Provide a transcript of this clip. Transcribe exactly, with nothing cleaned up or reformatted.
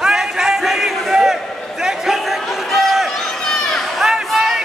Zece secunde! zece secunde! Hai!